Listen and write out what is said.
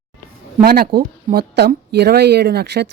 మనకు మొత్తం 27 నక్షత్రాలు.